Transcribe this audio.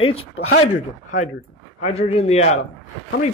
Hydrogen, the atom. How many